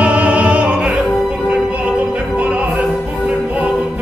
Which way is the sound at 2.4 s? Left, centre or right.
Right.